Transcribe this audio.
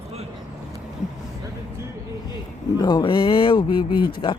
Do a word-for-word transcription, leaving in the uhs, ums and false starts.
જો એ ઊભી ઊભી હિંચકા.